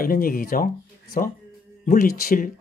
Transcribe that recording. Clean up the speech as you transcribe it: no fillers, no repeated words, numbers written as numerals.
이런 얘기죠. 그래서 물리칠.